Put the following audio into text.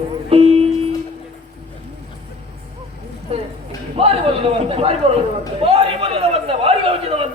ಬಾರಿ ಬರುದು ಬಂದ. ಬಾರಿ ಬರುದು ಬಂದ. ಬಾರಿ ಬರುದ ಬಂದ, ಬಾರಿ ಗೌಜಿದ ಬಂದ.